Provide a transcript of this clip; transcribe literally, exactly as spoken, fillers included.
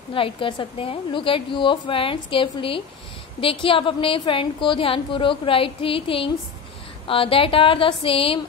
Right कर सकते हैं। Look at your friends carefully. देखिए आप अपने फ्रेंड को ध्यानपूर्वक। Write three things that are the same.